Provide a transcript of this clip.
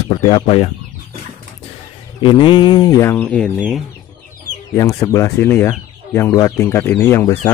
Seperti apa ya. Ini yang sebelah sini ya, yang dua tingkat ini yang besar.